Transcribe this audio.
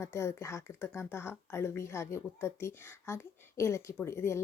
ಮತ್ತು ಅದಕ್ಕೆ ಹಾಕಿರ್ತಕ್ಕಂತಹ ಅಳವಿ ಹಾಗೆ ಉತ್ತತ್ತಿ ಹಾಗೆ ಏಲಕ್ಕಿ ಪುಡಿ ಇದೆಲ್ಲ.